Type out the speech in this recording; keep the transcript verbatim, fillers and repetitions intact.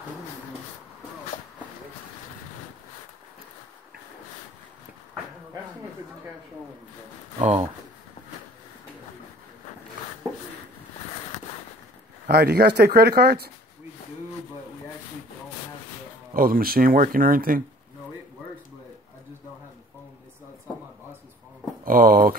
Oh. Ask him if it's cash only, bro. Oh. All right, do you guys take credit cards? We do, but we actually don't have the. Um, Oh, the machine working or anything? No, it works, but I just don't have the phone. It's, it's on my boss's phone. Oh, okay.